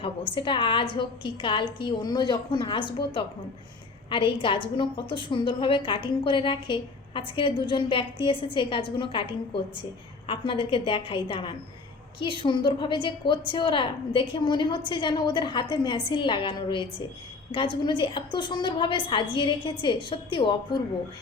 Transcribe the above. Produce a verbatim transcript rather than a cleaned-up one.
খাবো, সেটা আজ হোক কি কাল কি অন্য যখন আসবো তখন। আর এই গাছগুলো কত সুন্দরভাবে কাটিং করে রাখে। আজকের দুজন ব্যক্তি এসেছে, গাছগুলো কাটিং করছে, আপনাদেরকে দেখাই, দাঁড়ান। কি সুন্দরভাবে যে করছে ওরা, দেখে মনে হচ্ছে যেন ওদের হাতে মেশিন লাগানো রয়েছে। গাছগুলো যে এত সুন্দরভাবে সাজিয়ে রেখেছে, সত্যি অপূর্ব।